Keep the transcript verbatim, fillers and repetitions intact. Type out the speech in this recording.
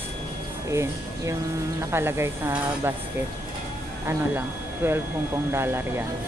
Eh, yung nakalagay sa basket, ano lang, twelve Hong Kong dollar yan.